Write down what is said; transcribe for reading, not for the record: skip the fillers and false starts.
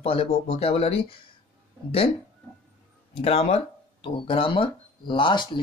पहले vocabulary, then grammar, तो grammar last.